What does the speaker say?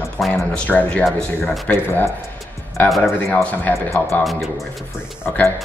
A plan and a strategy, obviously you're gonna have to pay for that. But everything else I'm happy to help out and give away for free, okay?